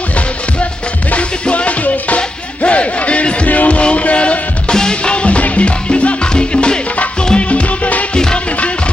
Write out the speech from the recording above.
And you can try your best. Hey, and it still won't matter. Take over hickey, 'cause I can make it sick. So ain't gon' kill the hickey, but this is.